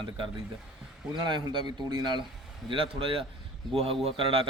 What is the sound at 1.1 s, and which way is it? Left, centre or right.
Speech, right.